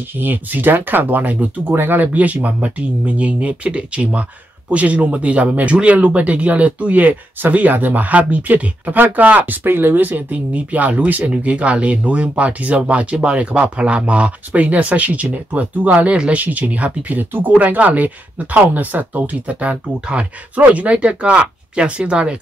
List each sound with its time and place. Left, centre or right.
0.2 s speech: right
1.7 s speech: right; by 22.4 s centre